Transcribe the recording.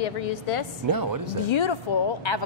You ever used this? No, what is that? Beautiful avocado.